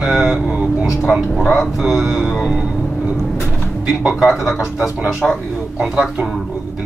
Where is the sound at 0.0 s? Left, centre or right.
Centre.